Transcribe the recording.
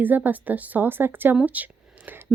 Pizza pasta sauce 1 চামচ।